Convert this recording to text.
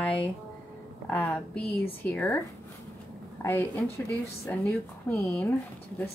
My bees here. I introduced a new queen to this